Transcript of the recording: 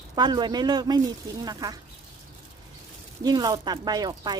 ว่านรวยไม่เลิกไม่มีทิ้งนะคะ ยิ่งเราตัดใบออกไป